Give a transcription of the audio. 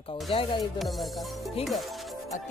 का हो जाएगा, 1-2 नंबर का, ठीक है। और।